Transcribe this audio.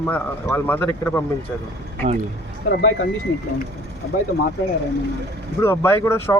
వాళ్ళ మదర్ ఇక్కడ పంపించారు. సార్, అబ్బాయి కండిషన్ ఎట్లా ఉంది సార్? అబ్బాయితో మాట్లాడారా ఏమన్నా? ఇప్పుడు అబ్బాయి కూడా షాక్.